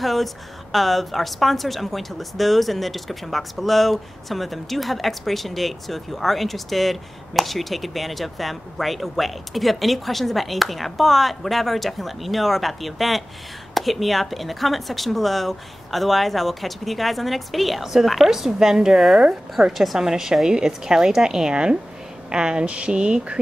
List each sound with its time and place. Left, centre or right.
0.0 s a woman's voice: centre; by 23.4 s right